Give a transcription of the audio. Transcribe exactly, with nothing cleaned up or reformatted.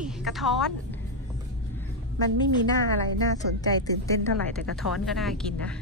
กระท้อน มันไม่มีหน้าอะไรน่าสนใจตื่นเต้นเท่าไหร่แต่กระท้อนก็น่ากินนะ